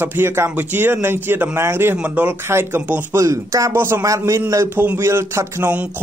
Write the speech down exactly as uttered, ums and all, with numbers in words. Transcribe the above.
សភាកម្ពុជា និងជាតំណាងរាស្ត្រមណ្ឌលខេត្តកំពង់ស្ពឺ។ ការបោសសម្អាតមីននៅភូមិវាលស្ថិតក្នុង